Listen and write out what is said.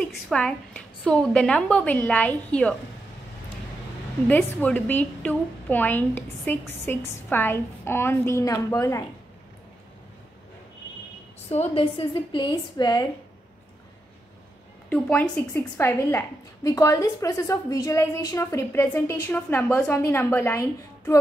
65. So the number will lie here. This would be 2.665 on the number line. So this is the place where 2.665 will lie. We call this process of visualization of representation of numbers on the number line through a